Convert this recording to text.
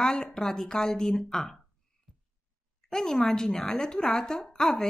Radical din A. În imaginea alăturată aveți